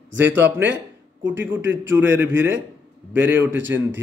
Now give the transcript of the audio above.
যেহেতু আপনি কোটি কোটি চোরের ভিড়ে বেড়ে উঠেছেন।